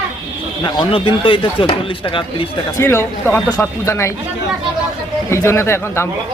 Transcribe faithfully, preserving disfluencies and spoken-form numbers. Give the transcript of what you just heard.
না, অন্য দিন তো এটা চল্লিশ টাকা, তিরিশ টাকা ছিল, তখন তো ছট পূজা নাই, এই জন্য তো এখন দাম।